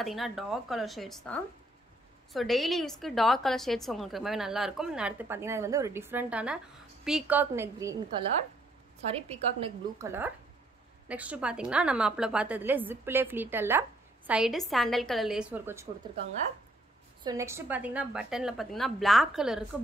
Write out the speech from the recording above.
பார்த்தீங்கன்னா dark colour shades தான். So daily யூஸ்க்கு dark colour shades உங்களுக்கு ரொம்பவே நல்லாயிருக்கும். அடுத்து பார்த்தீங்கன்னா இது வந்து ஒரு டிஃப்ரெண்ட்டான peacock neck green colour, sorry peacock neck blue colour. Next பார்த்தீங்கன்னா நம்ம அப்போல பார்த்ததுலேயே ஜிப்லேயே ஃப்ளீட்டலில் side sandal colour lace work வச்சு கொடுத்துருக்காங்க. ஸோ நெக்ஸ்ட்டு பார்த்தீங்கன்னா பட்டனில் பார்த்தீங்கன்னா பிளாக் கலர் இருக்குது.